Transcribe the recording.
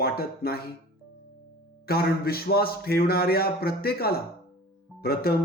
वाटत नाही, कारण विश्वास ठेवणाऱ्या प्रत्येकाला प्रथम.